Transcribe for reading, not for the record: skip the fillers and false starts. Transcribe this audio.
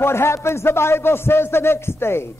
What happens, the Bible says, the next day?